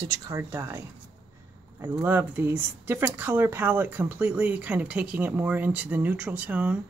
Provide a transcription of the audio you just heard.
Card die. I love these. Different color palette completely, kind of taking it more into the neutral tone.